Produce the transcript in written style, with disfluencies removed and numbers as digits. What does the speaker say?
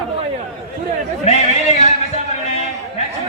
வெளியில யாரும் பேசாம இருங்கண்ணே. மேட்ச்.